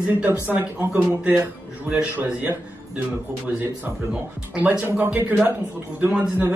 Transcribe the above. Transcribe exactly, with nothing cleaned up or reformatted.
Le top cinq en commentaire, je vous laisse choisir de me proposer tout simplement. On va tirer encore quelques lattes, on se retrouve demain à dix-neuf heures.